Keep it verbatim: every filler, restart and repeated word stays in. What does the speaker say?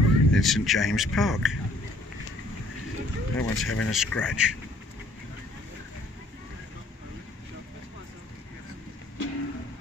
In Saint James Park. That one's having a scratch.